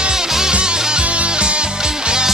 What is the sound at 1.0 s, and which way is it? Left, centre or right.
Music, right.